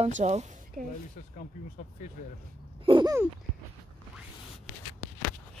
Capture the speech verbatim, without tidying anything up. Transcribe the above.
Zo. Lelystad's kampioenschap viswerpen.